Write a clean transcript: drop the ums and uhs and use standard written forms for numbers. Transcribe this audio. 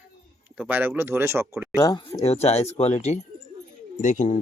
তো পায়রাগুলো ধরে শখ করি। এ হচ্ছে আইস কোয়ালিটি, দেখে নিন।